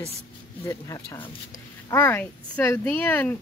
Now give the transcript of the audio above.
Just didn't have time. All right, so then